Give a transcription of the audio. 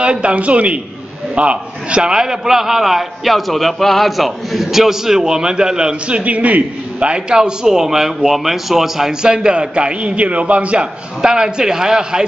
N 挡住你啊，想来的不让他来，要走的不让他走，就是我们的冷氏定律来告诉我们我们所产生的感应电流方向。当然这里还。